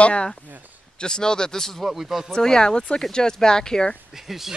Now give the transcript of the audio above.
Yeah. Just know that this is what we both look like. So yeah, let's look at Joe's back here.